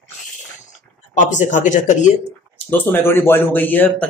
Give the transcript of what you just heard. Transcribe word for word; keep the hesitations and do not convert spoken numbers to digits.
आप इसे खा के चेक करिए। दोस्तों मैक्रोनी बॉयल हो गई है।